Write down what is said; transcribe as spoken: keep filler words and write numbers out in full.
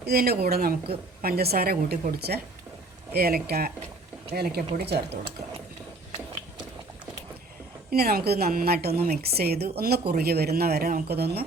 ഇതിന്റെ കൂടെ നമുക്ക് പഞ്ചസാര കൂട്ടി പൊടിച്ച ഏലക്ക ഏലക്കപ്പൊടി ചേർത്ത് കൊടുക്കാം. ഇനി നമുക്കിത് നന്നായിട്ടൊന്ന് മിക്സ് ചെയ്ത് ഒന്ന് കുറുകി വരുന്ന വരെ നമുക്കിതൊന്ന്.